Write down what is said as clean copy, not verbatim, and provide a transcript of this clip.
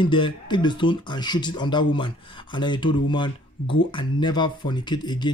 There, take the stone and shoot it on that woman. And then he told the woman, go and never fornicate again.